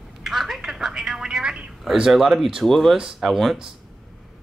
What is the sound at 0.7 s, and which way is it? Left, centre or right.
Speech, centre.